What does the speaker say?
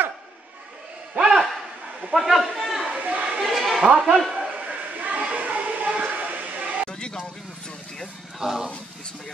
चल ऊपर चल, हाँ चल। तो जी गांव की खूबसूरती है। हाँ। इसमें।